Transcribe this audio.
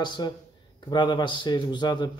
Massa quebrada vai ser usada.